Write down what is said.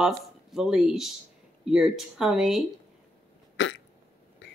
Off the leash, your tummy.